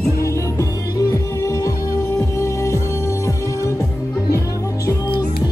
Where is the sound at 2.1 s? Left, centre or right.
Left.